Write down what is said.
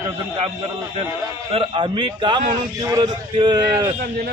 प्रशासन काम करत असेल तर आम्ही का म्हणून तीव्र.